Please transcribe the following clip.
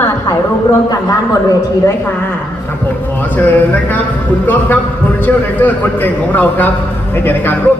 มาถ่ายรูปร่วมกันด้านบนเวทีด้วยค่ะ ครับผมขอเชิญนะครับ คุณก๊อฟครับ Provincial Director คนเก่งของเราครับให้เกียรติในการร่วม